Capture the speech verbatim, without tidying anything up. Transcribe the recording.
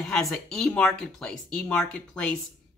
It has an e-marketplace, e-marketplace.